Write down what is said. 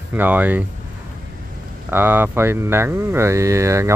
Ngồi phơi nắng rồi ngắm.